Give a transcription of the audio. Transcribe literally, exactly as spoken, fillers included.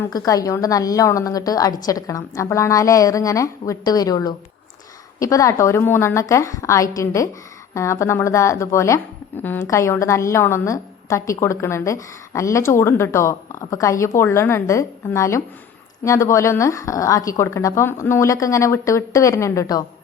നമുക്ക് കൈ കൊണ്ട് നല്ലോണം ഇങ്ങോട്ട് അടിച്ചെടുക്കണം. അപ്പോഴാണ് ആ ലെയർ ഇങ്ങനെ വിട്ട് വരുള്ളൂ. ഇപ്പോൾ ഇതാട്ടോ ഒരു മൂന്നെണ്ണമൊക്കെ ആയിട്ടുണ്ട്. അപ്പോൾ നമ്മളിതാ ഇതുപോലെ കൈ കൊണ്ട് നല്ലോണം ഒന്ന് തട്ടി കൊടുക്കുന്നുണ്ട്. നല്ല ചൂടുണ്ട് കേട്ടോ. അപ്പോൾ കൈ പൊള്ളണുണ്ട്, എന്നാലും ഞാൻ അതുപോലെ ഒന്ന് ആക്കി കൊടുക്കുന്നുണ്ട്. അപ്പം നൂലൊക്കെ ഇങ്ങനെ വിട്ട് വിട്ട് വരുന്നുണ്ട് കേട്ടോ.